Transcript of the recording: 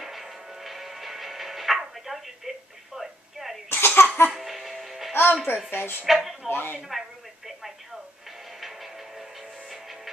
Ow, my dog just bit my foot. Get out of here. Unprofessional. I just walked into my room and bit my toe.